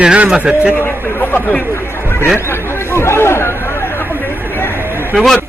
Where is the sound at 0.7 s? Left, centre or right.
Left.